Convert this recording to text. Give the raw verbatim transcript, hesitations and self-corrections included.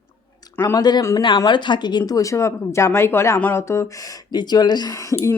আমাদের মানে আমারও থাকে, কিন্তু ওইসব জামাই করে, আমার অত রিচুয়ালের ই।